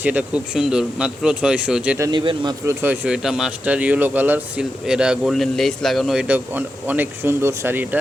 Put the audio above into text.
এটা খুব সুন্দর, মাত্র 600। যেটা নেবেন মাত্র 600। এটা master yellow colour, এটা গোল্ডেন লেস লাগানো, এটা অনেক সুন্দর শাড়ি এটা।